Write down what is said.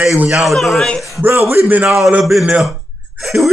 When y'all were doing it. Bro, we've been all up in there.